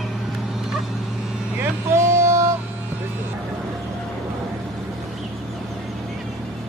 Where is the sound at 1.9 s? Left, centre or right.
Right.